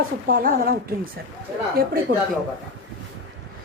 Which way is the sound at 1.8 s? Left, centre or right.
Right.